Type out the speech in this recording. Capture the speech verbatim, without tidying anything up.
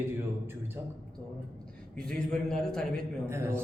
Ediyor TÜBİTAK. Doğru. yüzde yüz bölümlerde talep etmiyor. Evet. Doğru.